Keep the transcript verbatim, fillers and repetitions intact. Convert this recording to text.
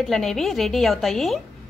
అనేవి రెడీ అవుతాయి.